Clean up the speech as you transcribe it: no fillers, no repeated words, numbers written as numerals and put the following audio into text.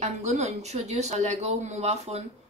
I'm going to introduce a LEGO mobile phone.